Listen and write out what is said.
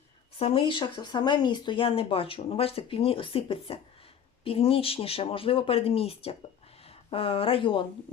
В саме місто я не бачу. Ну, бачите, сипеться. Північніше, можливо, передмістя, район.